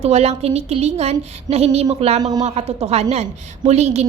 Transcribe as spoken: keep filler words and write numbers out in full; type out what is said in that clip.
Walang kinikilingan na hinimok lamang mga katotohanan. Muling.